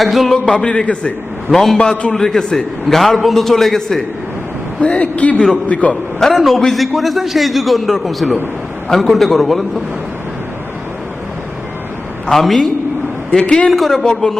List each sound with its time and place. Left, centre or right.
0.0 s a man's voice: centre
0.3 s a man's voice: left
1.5 s a man's voice: centre
1.8 s a man's voice: centre
4.8 s a man's voice: left
6.1 s a man's voice: centre
12.3 s a man's voice: centre
13.3 s a man's voice: centre
13.7 s a man's voice: centre
14.0 s a man's voice: centre